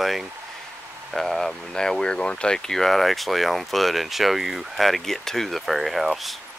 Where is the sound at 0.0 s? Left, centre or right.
Centre.